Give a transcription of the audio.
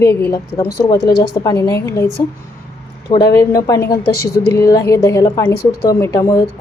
वेगळी लागते. त्यामुळे सुरुवातीला जास्त पाणी नाही घालायचं. थोडा वेळ न पाणी घालता शिजू दिलेलं आहे. दह्याला पाणी सुटतं, मिठामुळे.